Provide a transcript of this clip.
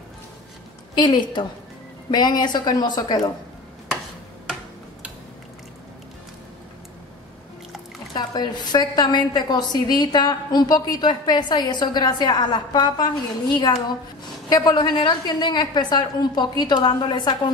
Y listo. Vean eso, qué hermoso quedó. Está perfectamente cocidita, un poquito espesa, y eso es gracias a las papas y el hígado, que por lo general tienden a espesar un poquito, dándole esa